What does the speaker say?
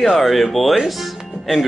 Are you boys and